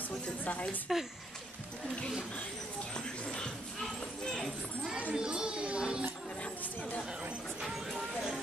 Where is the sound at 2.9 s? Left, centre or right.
Centre.